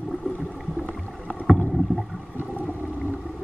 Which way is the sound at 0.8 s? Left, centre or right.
Right.